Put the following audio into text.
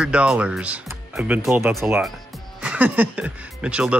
I've been told that's a lot. Mitchell.